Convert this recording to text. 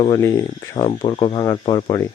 বলি সম্পর্ক ভাঙার পরপরই।